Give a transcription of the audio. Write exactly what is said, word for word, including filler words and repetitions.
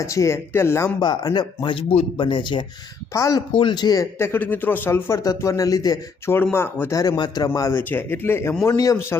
છે તે લાંબા અને મજબૂત બને છે. ફાલ ફૂલ છે તે ખેડૂત મિત્રો સલ્ફર તત્વને લીધે છોડમાં વધારે માત્રામાં આવે છે, એટલે એમોનિયમ.